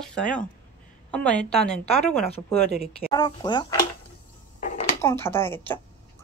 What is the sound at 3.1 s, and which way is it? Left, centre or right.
Speech, centre.